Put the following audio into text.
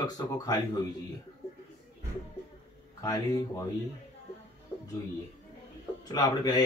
કક્ષકો ખાલી હોવી જોઈએ, ખાલી હોવી જોઈએ. ચલો, આપણે પહેલા.